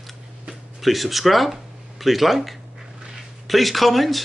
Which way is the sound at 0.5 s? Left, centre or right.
Centre.